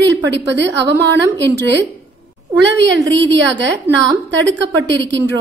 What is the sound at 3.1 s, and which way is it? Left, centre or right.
A woman's voice, right.